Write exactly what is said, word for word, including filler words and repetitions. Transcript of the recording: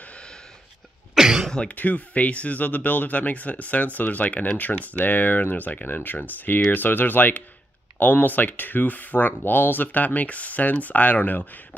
like two faces of the build, if that makes sense. So there's like an entrance there, and there's like an entrance here. So there's like almost like two front walls, if that makes sense. I don't know.